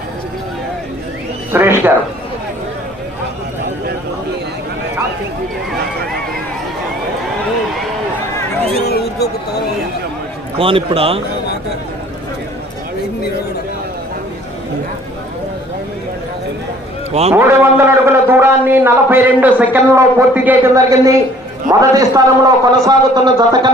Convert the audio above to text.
సురేష్ గారు. వాన్ ఇప్పుడా? 300 అడుగుల దూరాన్ని 42 సెకండ్లలో పూర్తి చేయడం జరిగింది. మొదటి స్థానంలో కొనసాగుతున్న జత.